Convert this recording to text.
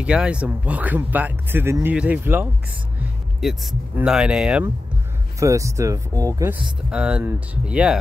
Guys, and welcome back to the Nuday Vlogs. It's 9 AM, 1st of August, and yeah,